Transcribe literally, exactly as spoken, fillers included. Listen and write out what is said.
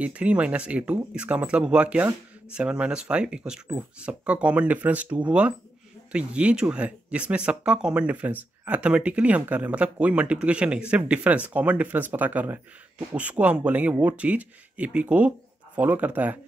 A three minus A two, इसका मतलब हुआ क्या, seven minus five equals to two, सबका common difference to हुआ। तो ये जो है जिसमें सबका common difference arithmetically हम कर रहे हैं, मतलब कोई मल्टीप्लिकेशन नहीं, सिर्फ difference, common difference पता कर रहे हैं, तो उसको हम बोलेंगे वो चीज़ एपी को फॉलो करता है।